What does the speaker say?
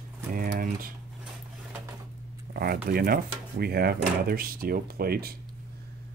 And oddly enough, we have another steel plate.